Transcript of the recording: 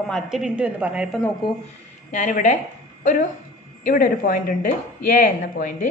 മധ്യബിന്ദു എന്ന് പറഞ്ഞാൽ ഇപ്പം നോക്കൂ, ഞാനിവിടെ ഇവിടെ ഒരു പോയിന്റ് ഉണ്ട്, എ എന്ന പോയിന്റ്.